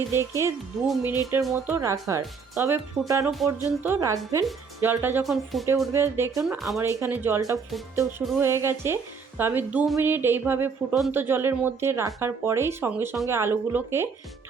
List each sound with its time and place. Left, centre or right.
0.1 s speech: centre